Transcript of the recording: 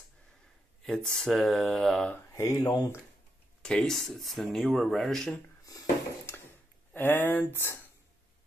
It's a Hailong case. It's the newer version, and